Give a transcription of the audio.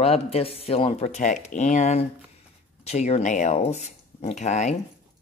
Rub this Seal and Protect in to your nails, okay?